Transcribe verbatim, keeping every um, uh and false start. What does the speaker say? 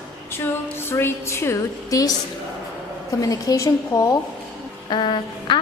Two, three, two, this communication pole. Uh,